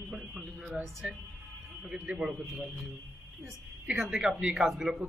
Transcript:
করে contemporary right side দিয়ে বড় করতে পারবেন, ঠিক আছে। এখান থেকে আপনি এই কাজগুলো।